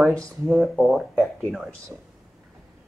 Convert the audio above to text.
हैं और एक्टिनॉइड्स हैं।